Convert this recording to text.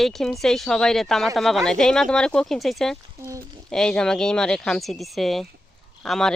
এই খিমসেই সবাই রে তামা তামা বানায়। দেই মা তোমারে কো খিমসাইছে? এই যে আমাকে এই মারে খামচি দিছে, আমার।